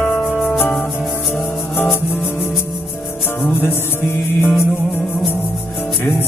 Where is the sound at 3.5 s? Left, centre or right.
Left.